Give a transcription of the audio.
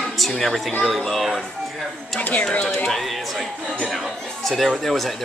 Tune everything really low and You can't really. It's like, you know. So there was a.